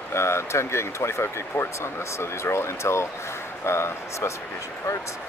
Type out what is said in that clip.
10 gig and 25 gig ports on this, so these are all Intel specification cards.